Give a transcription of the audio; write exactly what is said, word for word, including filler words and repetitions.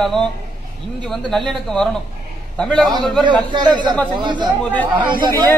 இங்க வந்து நல்லிணக்கம் வரணும். தமிழக முதல்வர் நல்ல விதமா செஞ்சுட்டு இருக்கும்போது நீங்க ஏன்?